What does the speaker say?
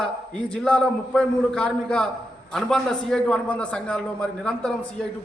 ఈ జిల్లాలో 33 కార్మిక అనుబంధ సిఐటి అనుబంధ సంఘాల్లో మరి నిరంతరం సిఐటి.